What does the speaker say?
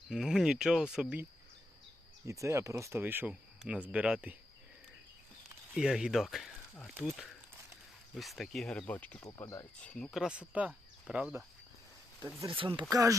Ну нічого собі. І це я просто вийшов назбирати ягідок. А тут ось такі грибочки попадаються. Ну, красота, правда? Так, зараз вам покажу.